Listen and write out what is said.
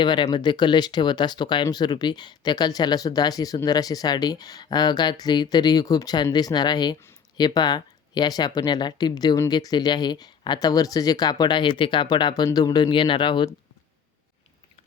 देवाऱ्यामध्ये कलश ठेवत असतो कायमस्वरूपी, त्या कलशालासुद्धा अशी सुंदर अशी साडी घातली तरीही खूप छान दिसणार आहे. हे पहा, हे अशा आपण याला टीप देऊन घेतलेली आहे. आता वरचं जे कापड आहे ते कापड आपण दुमडून घेणार आहोत.